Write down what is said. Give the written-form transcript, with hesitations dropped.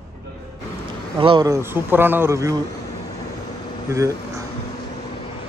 நல்லா ஒரு சூப்பரான ஒரு வியூ இது.